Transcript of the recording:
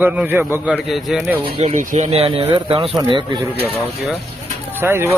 નું છે, બગાડ કે છે ને ઉગેલું છે ને આની અંદર 321 રૂપિયા ભાવ છે. સાઈઝ.